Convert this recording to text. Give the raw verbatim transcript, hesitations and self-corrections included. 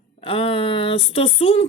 Е, стосунки.